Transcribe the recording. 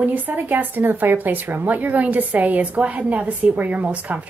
When you set a guest into the fireplace room, what you're going to say is go ahead and have a seat where you're most comfortable.